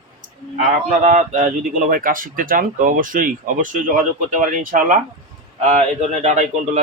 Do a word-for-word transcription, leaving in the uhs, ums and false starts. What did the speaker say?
আর আপনারা আহ, যদি কোনো ভাই কাজ শিখতে চান, তো অবশ্যই অবশ্যই যোগাযোগ করতে পারেন ইনশাআল্লাহ। আহ, এই ধরনের ডাটাই কন্ট্রোলার।